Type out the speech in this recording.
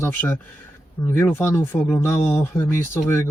Zawsze wielu fanów oglądało miejscowych.